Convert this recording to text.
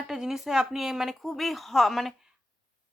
একটা জিনিসে আপনি মানে খুবই মানে।